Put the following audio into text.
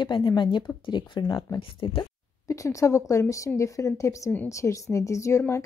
Ben hemen yapıp direkt fırına atmak istedim. Bütün tavuklarımı şimdi fırın tepsimin içerisine diziyorum.